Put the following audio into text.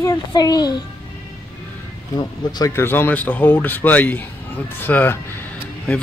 Three. Well, looks like there's almost a whole display. Let's move.